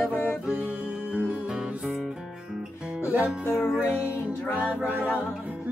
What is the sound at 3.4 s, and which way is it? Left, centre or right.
Music, left.